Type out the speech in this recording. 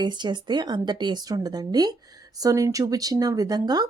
Paste చేస్తే అంత taste ఉండదండి. సో నేను చూపించిన విధంగా.